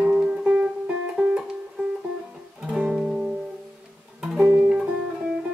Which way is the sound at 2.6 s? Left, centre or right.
Centre.